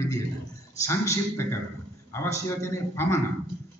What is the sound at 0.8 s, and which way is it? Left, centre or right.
A man's voice, centre.